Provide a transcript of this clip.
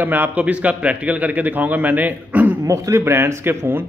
मैं आपको भी इसका प्रैक्टिकल करके दिखाऊंगा। मैंने मुख्तलिफ ब्रांड्स के फ़ोन।